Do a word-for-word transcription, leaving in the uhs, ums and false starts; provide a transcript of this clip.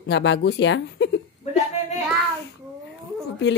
Nggak bagus ya. Bedak nenek. Bagus. Pilih.